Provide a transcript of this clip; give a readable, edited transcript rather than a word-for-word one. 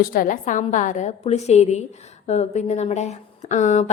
ഇഷ്ടമല്ല. സാമ്പാർ, പുളിശ്ശേരി, പിന്നെ നമ്മുടെ.